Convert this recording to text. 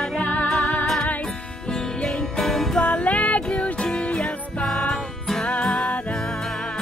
E em canto alegre os dias passarás.